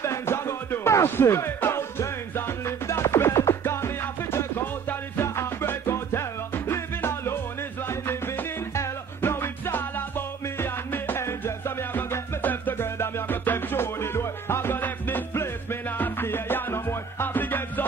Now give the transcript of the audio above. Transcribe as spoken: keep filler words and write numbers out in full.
Massive. Break those chains and lift that spell. Cause me have to check out and it's a heartbreak hotel. Living alone is like living in hell. Now it's all about me and me angel. So me I go get myself together, me I go step through the door. I go left this place, me not stay here no more. I have to get some.